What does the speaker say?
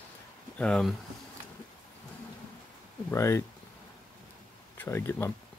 Right, try to get my